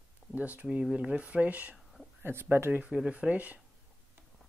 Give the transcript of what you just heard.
Just we will refresh. It's better if you refresh.